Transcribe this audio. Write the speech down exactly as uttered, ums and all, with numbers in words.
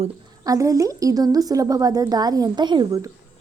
ಅದರಲ್ಲಿ ಇದೊಂದು ಸುಲಭವಾದ ದಾರಿ ಅಂತ ಹೇಳ್ಬೋದು.